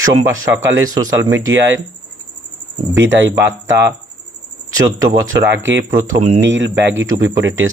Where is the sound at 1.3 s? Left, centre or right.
Right.